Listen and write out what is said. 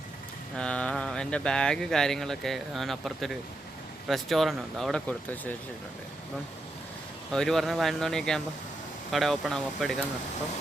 എന്റെ ബാഗ് കാര്യങ്ങളൊക്കെ ഞാൻ അപ്പുറത്തൊരു റെസ്റ്റോറന്റ് ഉണ്ട്, അവിടെ കൊടുത്ത് വെച്ചിട്ടുണ്ട്. അപ്പം അവർ പറഞ്ഞ 11 മണിയൊക്കെ ആകുമ്പോൾ കട ഓപ്പൺ ആകും, അപ്പോൾ എടുക്കാമെന്ന് പറഞ്ഞു. അപ്പം.